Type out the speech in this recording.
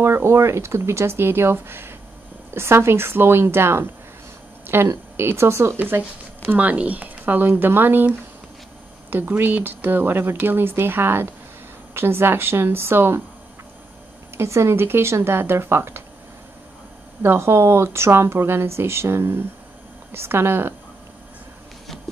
Or it could be just the idea of something slowing down. And it's also, it's like money, following the money, the greed, the whatever dealings they had, transactions. So it's an indication that they're fucked. The whole Trump organization is kind of